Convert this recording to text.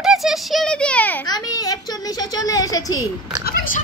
উঠেছে সিঁড়ি দিয়ে। আমি 41-এ চলে এসেছি।